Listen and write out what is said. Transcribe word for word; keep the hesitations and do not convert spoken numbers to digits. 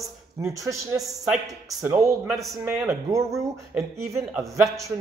nutritionists, psychics, an old medicine man, a guru, and even a veteran.